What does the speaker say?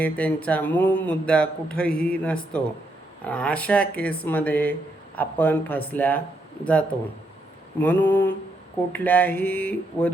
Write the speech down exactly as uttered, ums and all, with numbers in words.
त्यांचा मूळ मुद्दा कुठंही नसतो. अशा केसमध्ये आपण फसल्या जातो. म्हणून कुठल्याही वधू.